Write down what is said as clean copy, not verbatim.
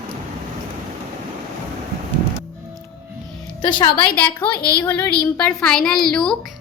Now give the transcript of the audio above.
তো সবাই দেখো, এই হলো রিম্পার ফাইনাল লুক।